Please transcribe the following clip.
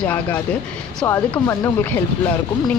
ஆகாது. ஸோ அதுக்கும் வந்து உங்களுக்கு ஹெல்ப்ஃபுல்லாக இருக்கும். நீங்கள்.